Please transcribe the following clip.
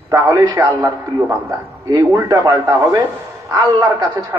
তাহলে সে আল্লাহর প্রিয় বান্দা। এই উল্টা পাল্টা হবে আল্লাহর কাছে ছাড়া।